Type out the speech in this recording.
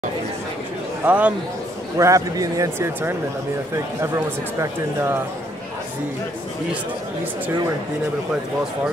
We're happy to be in the NCAA tournament. I mean, I think everyone was expecting the East 2 and being able to play at the Wells Fargo.